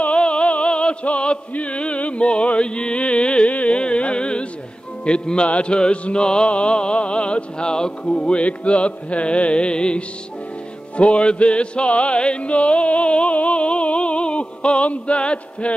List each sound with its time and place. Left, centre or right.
0.0 s music: left